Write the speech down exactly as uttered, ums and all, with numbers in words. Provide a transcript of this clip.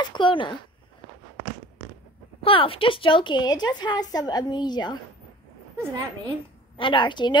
Corona. Wow, just joking. It just has some amnesia. What does that mean? I don't actually know.